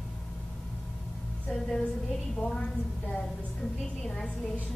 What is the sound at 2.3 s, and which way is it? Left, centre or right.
Speech, centre.